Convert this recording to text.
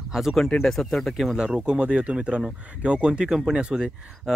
हा जो कंटेंट आहे 70% मधला रोकोमध्ये येतो मित्रांनो, किंवा कोणती कंपनी असू दे.